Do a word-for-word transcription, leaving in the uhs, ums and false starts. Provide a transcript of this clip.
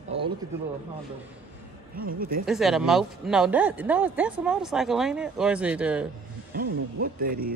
Oh, look at the little Honda. I don't know what that's. Is that a mo? No, that no, that's a motorcycle, ain't it? Or is it a? I don't know what that is.